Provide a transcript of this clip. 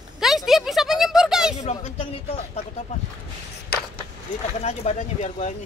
Guys, dia bisa menyembur, guys. Ini belum kenceng nih, Tok. Takut apa? Ditekan aja badannya biar gua ini.